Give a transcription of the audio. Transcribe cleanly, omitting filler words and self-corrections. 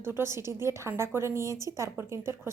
দুটো সিটি দিয়ে ঠান্ডা করে নিয়েছি, তারপর কিন্তু।